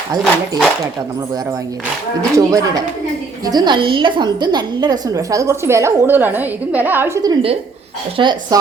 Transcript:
അത് നല്ല ടേസ്റ്റാട്ടോ നമ്മൾ വേറെ വാങ്ങിയത്. ഇത് ചുവരുടെ, ഇത് നല്ല രസമുണ്ട്. പക്ഷെ അത് കുറച്ച് വില കൂടുതലാണ്. ഇതും വില ആവശ്യത്തിനുണ്ട്. പക്ഷെ.